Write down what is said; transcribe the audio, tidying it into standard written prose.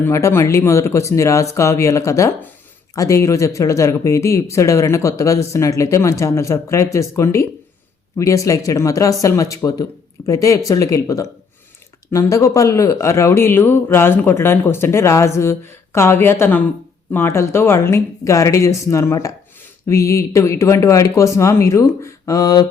అనమాట. మళ్ళీ మొదటికి వచ్చింది రాజ్ కావ్యాల కథ. అదే ఈరోజు ఎపిసోడ్లో జరగబోయేది. ఈ ఎపిసోడ్ ఎవరైనా కొత్తగా చూస్తున్నట్లయితే మన ఛానల్ సబ్స్క్రైబ్ చేసుకోండి. వీడియోస్ లైక్ చేయడం మాత్రం అస్సలు మర్చిపోద్దు. ఇప్పుడైతే ఎపిసోడ్లోకి వెళ్ళిపోదాం. నందగోపాల్ రౌడీలు రాజును కొట్టడానికి వస్తుంటే రాజు కావ్య తన మాటలతో వాళ్ళని గారడీ చేస్తుంది అనమాట. ఇటువంటి వాడి కోసమా మీరు?